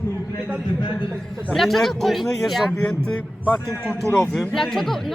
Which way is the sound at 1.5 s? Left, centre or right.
Centre.